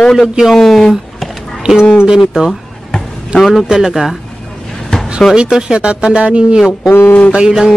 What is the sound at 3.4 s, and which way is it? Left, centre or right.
Speech, centre.